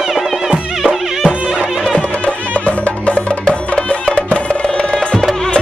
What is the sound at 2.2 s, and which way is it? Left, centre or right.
Music, left.